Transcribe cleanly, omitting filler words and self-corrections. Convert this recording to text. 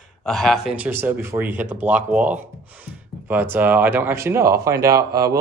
A half inch or so before you hit the block wall. But I don't actually know. I'll find out.